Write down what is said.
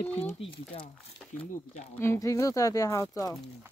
平地比较平路比较好走。嗯，平路特别好走。